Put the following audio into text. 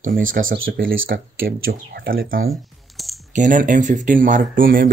तो मैं इसका सबसे पहले इसका कैप जो हटा लेता हूँ। Canon M15 Mark II में।